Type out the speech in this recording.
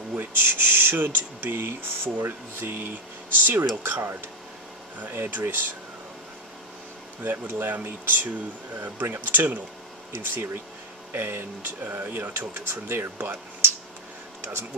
Which should be for the serial card address. That would allow me to bring up the terminal in theory and you know, talk to it from there, but it doesn't.